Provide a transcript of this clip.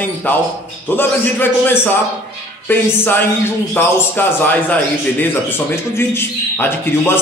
Toda vez que a gente vai começar a pensar em juntar os casais aí, beleza? Principalmente quando a gente adquiriu bastante.